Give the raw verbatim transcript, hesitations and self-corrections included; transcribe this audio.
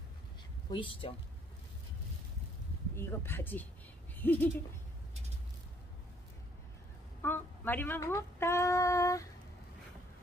보이시죠? 이거 바지. 어, 마리맘 없다.